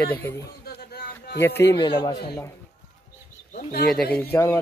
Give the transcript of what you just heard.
ये देखें जी, ये फीमेल है माशाल्लाह। ये देखें जी जानवर।